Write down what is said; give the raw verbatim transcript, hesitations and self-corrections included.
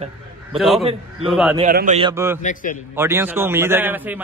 बताओ फिर। कोई बात नहीं अरम भाई, अब नेक्स्ट चैलेंज। Audience को उम्मीद है कि।